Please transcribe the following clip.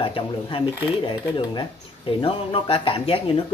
Là trọng lượng 20 kg để cái đường đó thì nó cả cảm giác như nó.